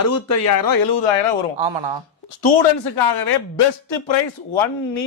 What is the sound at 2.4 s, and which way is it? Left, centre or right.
Speech, left.